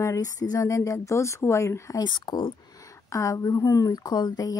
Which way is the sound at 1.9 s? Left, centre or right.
Left.